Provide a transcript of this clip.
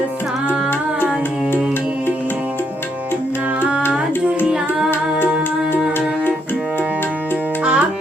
साईं ना झुल्लां।